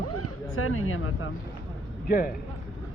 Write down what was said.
Ceny nie ma tam. Gdzie?